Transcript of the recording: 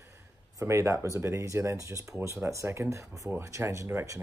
For me, that was a bit easier then to just pause for that second before changing direction.